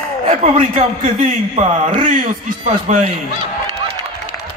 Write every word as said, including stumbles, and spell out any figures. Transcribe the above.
É para brincar um bocadinho, pá. Riam-se que isto faz bem.